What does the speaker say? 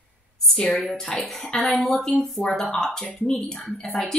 stereotype, and I'm looking for the object medium. If I do